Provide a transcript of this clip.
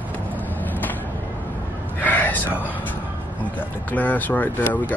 So we got the glass right there. We got